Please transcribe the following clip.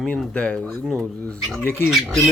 Д, ну, який ти не